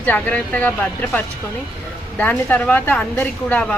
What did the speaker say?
జాగ్రత్తగా భద్రపరచుకొని దాని తర్వాత అందరికి కూడా.